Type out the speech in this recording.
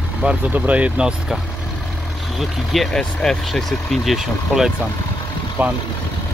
Bardzo dobra jednostka. Suzuki GSF 650. Polecam. Bandit.